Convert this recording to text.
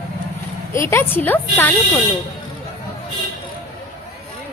এটা ছিল সানকনুর।